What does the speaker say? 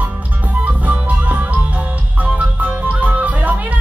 Pero mira.